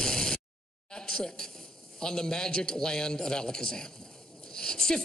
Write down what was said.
That trick on the magic land of Alakazam.